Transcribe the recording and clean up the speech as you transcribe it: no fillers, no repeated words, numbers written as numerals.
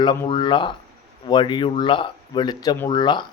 വെള്ളമുള്ള, വഴിയുള്ള, വെളിച്ചമുള്ള.